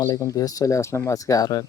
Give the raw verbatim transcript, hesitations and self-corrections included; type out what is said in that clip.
আলাইকুম ভিউয়ার্স, চলে আসলাম আজকে আরও।